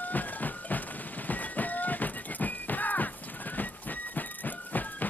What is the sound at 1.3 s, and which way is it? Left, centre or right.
Music, left.